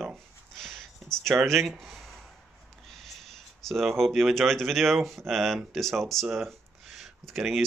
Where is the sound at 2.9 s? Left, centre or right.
Centre.